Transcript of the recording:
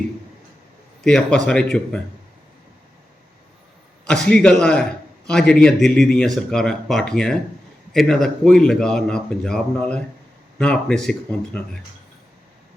تے آپاں سارے چپ ہے۔ اصلی گل آ ہے، آ جیہڑیاں دلی دیاں سرکاراں پارٹیاں ہے، ایہناں دا کوئی لگاؤ نہ پنجاب نال ہے، نہ اپنے سکھ پنتھ نال ہے۔